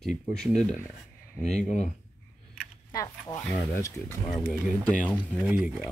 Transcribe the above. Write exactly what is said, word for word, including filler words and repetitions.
Keep pushing it in there. We ain't gonna. That far. All right, that's good. All right, we gotta get it down. There you go.